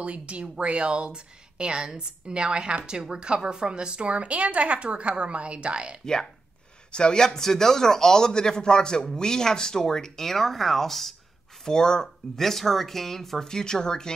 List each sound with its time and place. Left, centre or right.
0.0 s a woman's voice: right
6.9 s speech: left
7.2 s a man's voice: centre
11.6 s a man's voice: centre
12.4 s a man's voice: centre